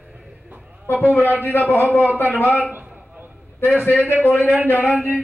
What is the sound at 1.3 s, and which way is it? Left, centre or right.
Speech, left.